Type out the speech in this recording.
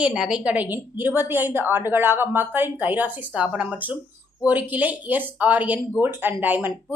நகைக்கடையின் 25 ஆண்டுகளாக மக்களின் கைராசி ஸ்தாபனம் மற்றும் ஒரு கிளை SRN gold and diamond.